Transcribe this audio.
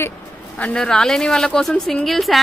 And రాలేని వాళ్ళ కోసం సింగిల్.